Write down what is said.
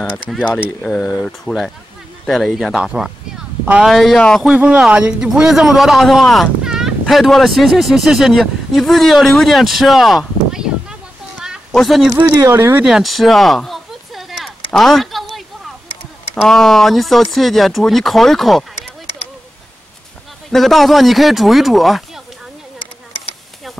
从家里出来，带了一点大蒜。哎呀，汇丰啊，你不用这么多大蒜，太多了。行行行，谢谢你，你自己要留一点吃啊。我有那么多啊。我说你自己要留一点吃啊。我不吃的。啊？那个胃不好，不吃。啊，你少吃一点，煮你烤一烤。那个大蒜你可以煮一煮啊。